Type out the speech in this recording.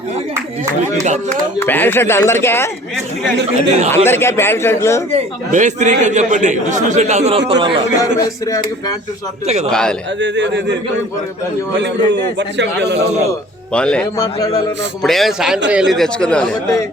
Pant shirt అందరికే, అందరికే pant షర్ట్లు. మేస్త్రికి అని చెప్పండి, విష్ణు శెట్టి అందరూ వస్తారు వాళ్ళ. మేస్త్రి గారికి ప్యాంటు షర్ట్. అంతే కదా. కాదులే. పోన్లే. ఏం మాట్లాడాలో నాకు. ఇప్పుడేమైనా సాయంత్రం వెళ్ళి తెచ్చుకుందాం.